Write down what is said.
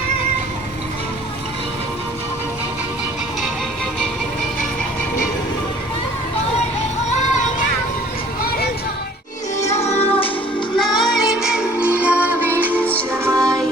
നാളെ.